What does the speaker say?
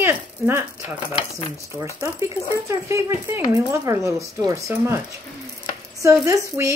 Can't not talk about some store stuff because that's our favorite thing. We love our little store so much. So this week,